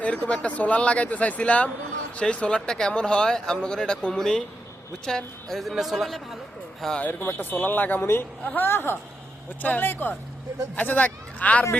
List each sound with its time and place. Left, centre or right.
0.0 s a sound: left
0.3 s speech: left; by 6.2 s centre
7.0 s speech: left
8.0 s a man's voice: left